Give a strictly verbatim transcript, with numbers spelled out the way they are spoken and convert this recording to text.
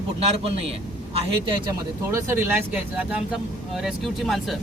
बुडणार पण नाही आहे. आहे त्या ह्याच्यामध्ये थोडंसं रिलॅक्स घ्यायचं. आता आमचा रेस्क्यूची माणसं.